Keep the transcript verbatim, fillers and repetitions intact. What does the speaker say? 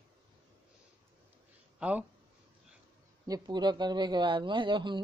और ये पूरा करने के बाद में जब हम।